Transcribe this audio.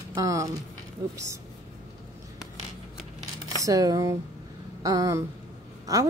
Oops. So, I